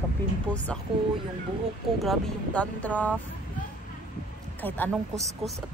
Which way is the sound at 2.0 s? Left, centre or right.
Centre.